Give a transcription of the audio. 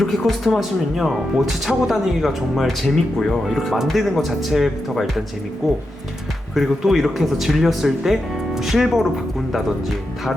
이렇게 custom 하시면요, watch 차고 다니기가 정말 재밌고요. 이렇게 만드는 것 자체부터가 일단 재밌고, 그리고 또 이렇게 해서 질렸을 때 실버로 바꾼다든지 다른.